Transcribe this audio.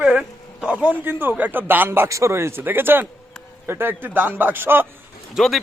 তখন কিন্তু একটা দান বাক্স রয়েছে, দেখেছেন? এটা একটি দান বাক্স। যদি